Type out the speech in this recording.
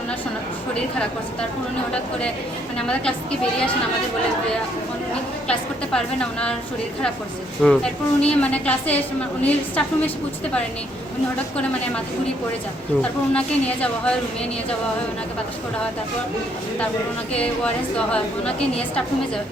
ওনার শরীর খারাপ করছে। তারপর উনি হঠাৎ করে মানে আমাদের ক্লাস থেকে বেরিয়ে আসেন, আমাদের বলে যে উনি ক্লাস করতে পারবে না, ওনার শরীর খারাপ করছে। এরপর উনি মানে ক্লাসে এসে উনি স্টাফ রুমে এসে বুঝতে পারেননি, উনি হঠাৎ করে মানে মাথা ঘুরিয়ে পড়ে যান। তারপর ওনাকে নিয়ে যাওয়া হয়, রুমে নিয়ে যাওয়া হয়, ওনাকে বাতাস করা হয়। তারপর ওনাকে ORS দেওয়া হয়, ওনাকে নিয়ে স্টাফ রুমে।